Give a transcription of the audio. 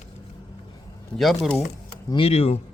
Я беру, міряю.